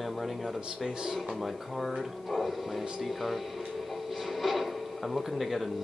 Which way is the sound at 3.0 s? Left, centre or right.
Centre.